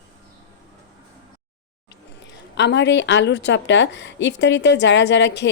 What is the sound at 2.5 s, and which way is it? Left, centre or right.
A woman's voice, left.